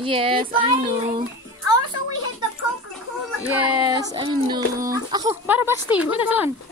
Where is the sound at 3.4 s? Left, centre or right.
Centre.